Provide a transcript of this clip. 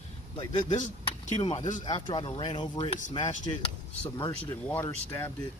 Like this, keep in mind, this is after I done ran over it, smashed it, submerged it in water, stabbed it.